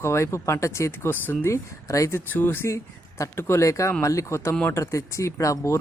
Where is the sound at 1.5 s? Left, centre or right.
Left.